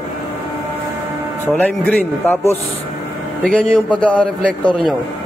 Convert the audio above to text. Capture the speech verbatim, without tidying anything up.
So lime green. Tapos, tignan nyo yung pagka-reflector nyo.